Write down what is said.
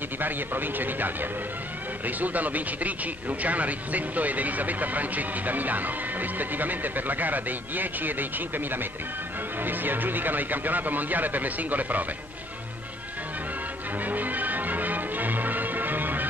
Di varie province d'Italia. Risultano vincitrici Luciana Rizzetto ed Elisabetta Francetti da Milano, rispettivamente per la gara dei 10 e dei 5.000 metri, che si aggiudicano il campionato mondiale per le singole prove.